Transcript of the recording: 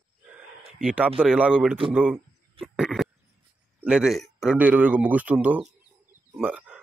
ఈ టాప్ ధర ఎలాగో పెడుతుందో లేదా 2.20కు ముగుస్తుందో.